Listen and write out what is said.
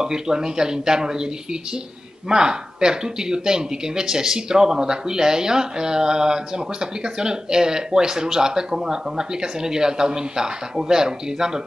Virtualmente all'interno degli edifici, ma per tutti gli utenti che invece si trovano ad Aquileia, diciamo, questa applicazione può essere usata come un'applicazione di realtà aumentata, ovvero utilizzando il